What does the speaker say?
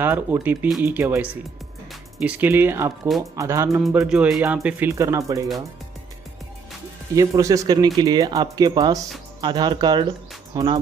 आधार OTP eKYC। इसके लिए आपको आधार नंबर जो है यहाँ पे फिल करना पड़ेगा। ये प्रोसेस करने के लिए आपके पास आधार कार्ड होना।